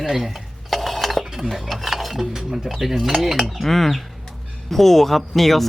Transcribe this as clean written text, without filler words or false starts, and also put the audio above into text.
ไหนวะมันจะเป็นอย่างนี้ ผู้ครับนี่ก็